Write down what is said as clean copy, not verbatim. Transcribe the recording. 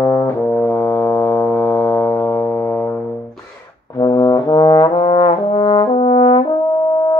(no speech)